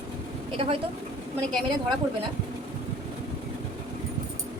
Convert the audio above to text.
এটা হয়তো মানে ক্যামেরা ধরা পড়বে না।